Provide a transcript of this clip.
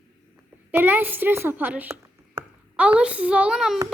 Belə stres aparır. Alırsınız alın, amma.